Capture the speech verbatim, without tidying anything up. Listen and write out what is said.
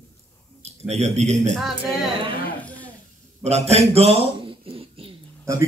Can I hear a big amen? Amen. But I thank God that.